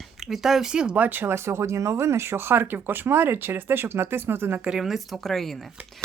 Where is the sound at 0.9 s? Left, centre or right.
Right.